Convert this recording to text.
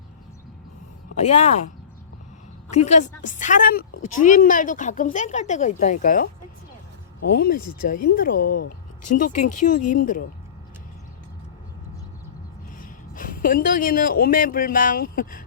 야, 그러니까 사람 주인 말도 가끔 쌩깔 때가 있다니까요. 어메 진짜 힘들어. 진돗개 키우기 힘들어. 은동이는 오매불망.